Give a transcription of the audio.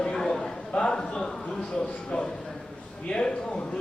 Zrobiło bardzo dużo szkody. Wielką.